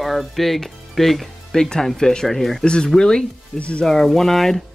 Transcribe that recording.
Our big, big, big time fish right here. This is Willie. This is our one-eyed.